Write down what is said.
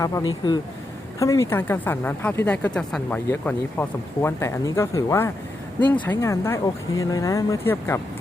ภาพนี้คือ ถ้าไม่มีการกันสั่นนั้นภาพที่ได้ก็จะสั่นไหวเยอะกว่านี้พอสมควร แต่อันนี้ก็ถือว่านิ่งใช้งานได้โอเคเลยนะ เมื่อเทียบกับ